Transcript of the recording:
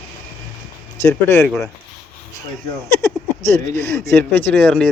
ചെരുപ്പിട്ട് കയറിക്കൂടെ? ചെരുപ്പ് വെച്ചിട്ട് കയറേണ്ടി.